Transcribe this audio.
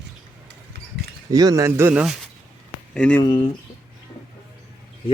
Yun, nandun, no? Ayun yung.